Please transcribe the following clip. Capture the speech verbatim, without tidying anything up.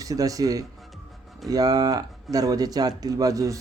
असे या दरवाजाच्या आतील बाजूस.